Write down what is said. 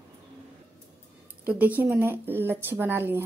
तो देखिए मैंने लच्छे बना लिए हैं।